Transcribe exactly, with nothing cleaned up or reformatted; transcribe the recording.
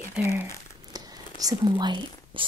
Either some white.